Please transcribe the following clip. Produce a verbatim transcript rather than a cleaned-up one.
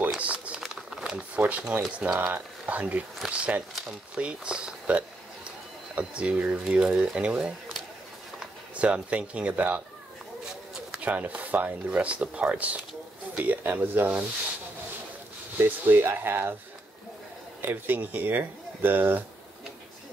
Hoist. Unfortunately, it's not a hundred percent complete, but I'll do a review of it anyway. So I'm thinking about trying to find the rest of the parts via Amazon. Basically, I have everything here. The